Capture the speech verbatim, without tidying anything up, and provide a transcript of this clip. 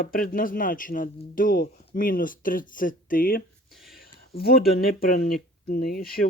Предназначена до мінус тридцяти, водонепроникний, ще.